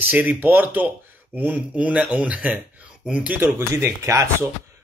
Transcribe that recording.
Se riporto un titolo così del cazzo,